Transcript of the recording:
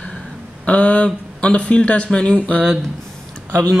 On the field test menu, I will